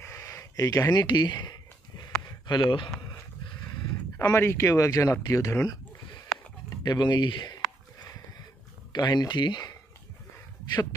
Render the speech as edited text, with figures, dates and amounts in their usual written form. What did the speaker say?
এই কাহিনীটি হলো আমারই কেউ একজন আত্মীয় ধরুন, এবং এই কাহিনীটি সত্য।